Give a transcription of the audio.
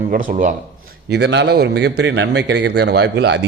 கூட சொல்லுவாங்க. இதனால் ஒரு மிகப்பெரிய நன்மை கிடைக்கிறதுக்கான வாய்ப்புகள் அதிகம்.